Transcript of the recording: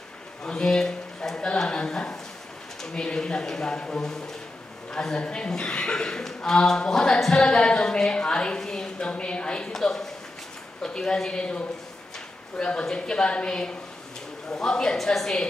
मुझे शायद कल आना था तो मैं लेकिन अपनी बात को आज रख रही हूँ। बहुत अच्छा लगा जब मैं आ रही थी, जब मैं आई थी तो प्रतिभा जी ने जो पूरा बजट के बारे में बहुत ही अच्छा से।